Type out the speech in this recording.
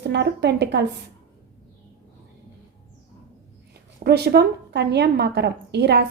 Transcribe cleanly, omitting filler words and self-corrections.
Pentacles. వృషభం, కన్యా, మకరం ఈ రాశి.